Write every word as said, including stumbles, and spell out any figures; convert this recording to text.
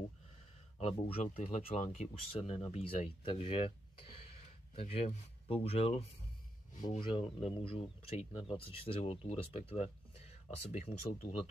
Ale bohužel tyhle články už se nenabízejí, takže, takže bohužel, bohužel nemůžu přejít na dvacet čtyři voltů, respektive asi bych musel tuhle.